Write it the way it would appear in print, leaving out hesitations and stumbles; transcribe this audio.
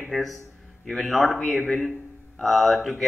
This, you will not be able to get.